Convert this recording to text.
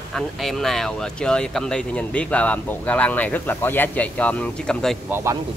Anh em nào chơi Camry thì nhìn biết là bộ ga lăng này rất là có giá trị cho chiếc Camry. Vỏ bánh của